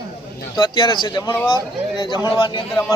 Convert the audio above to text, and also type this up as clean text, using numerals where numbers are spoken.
તો અત્યારે છે જમણવાર અને જમણવારની અંદર અમારા.